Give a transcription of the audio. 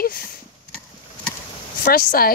Fresh size.